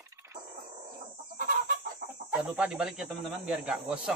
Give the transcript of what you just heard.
Jangan lupa dibalik ya teman-teman biar gak gosong.